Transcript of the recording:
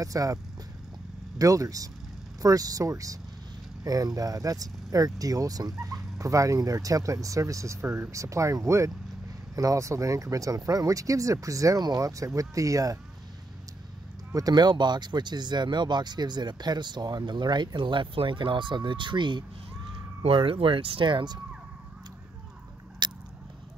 That's Builders First Source, and that's Eric D. Olson providing their template and services for supplying wood, and also the increments on the front, which gives it a presentable upset with the mailbox, which is mailbox gives it a pedestal on the right and left flank, and also the tree where it stands.